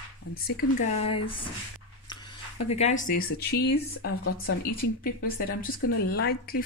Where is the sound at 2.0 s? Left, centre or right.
Centre.